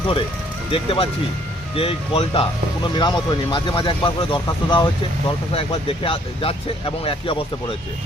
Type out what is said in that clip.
ধরে দেখতে পাচ্ছি যে এই কলটা কোনো মেরামত হয়নি। মাঝে মাঝে একবার করে দরখাস্ত দেওয়া হচ্ছে, দরখাস্ত একবার দেখে যাচ্ছে এবং একই অবস্থা পড়েছে।